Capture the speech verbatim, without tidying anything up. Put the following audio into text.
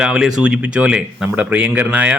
രാവിലെ സൂചിപ്പിച്ച പോലെ നമ്മുടെ പ്രിയങ്കരനായ.